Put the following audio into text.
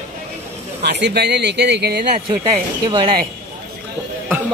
आसिफ भाई ने लेके देखे ना, छोटा है कि बड़ा है।